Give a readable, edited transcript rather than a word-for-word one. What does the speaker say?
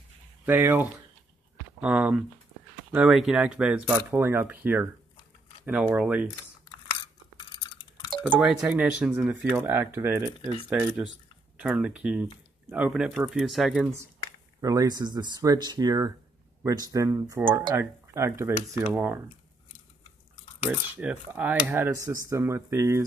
Fail. The way you can activate it is by pulling up here and it'll release. But the way technicians in the field activate it is they just turn the key, open it for a few seconds, releases the switch here, which then activates the alarm. Which, if I had a system with these,